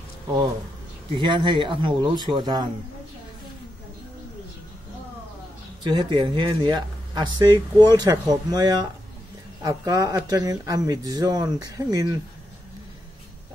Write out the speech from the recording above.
Aw tihian hei a ngho lo chhuah dan chu hetiang hi a ni a, a sei kual tha khawp mai a, a ka atangin a mit zawn thlengin.